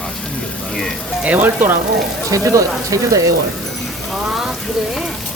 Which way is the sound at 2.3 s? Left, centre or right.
Right.